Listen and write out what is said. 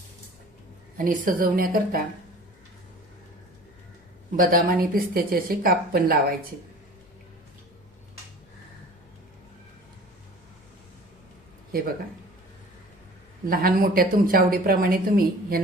आणि सजवण्याकरता बदाम आणि पिस्त्याचे असे काप पण लावायचे. हे बघा, लहान मोठ्या तुमच्या आवडीप्रमाणे तुम्ही.